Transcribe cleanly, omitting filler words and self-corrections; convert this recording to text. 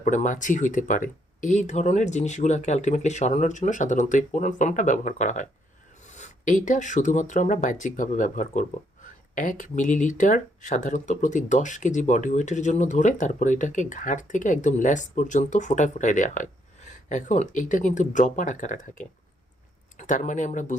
তারপরে মাছি হইতে পারে। এই ধরনের জিনিসগুলোকে আলটিমেটলি সরানোর জন্য সাধারণত এই পোরন ফর্মটা ব্যবহার করা হয়। এইটা শুধুমাত্র আমরা বাহ্যিকভাবে ব্যবহার করব। 1 মিলিলিটার সাধারণত প্রতি 10 কেজি বডি ওয়েটের জন্য ধরে তারপরে এটাকে ঘাড় থেকে একদম ল্যাস পর্যন্ত ফোটায় ফোটায় দেওয়া হয়। এখন এইটা কিন্তু ড্রপার আকারে থাকে, তার মানে আমরা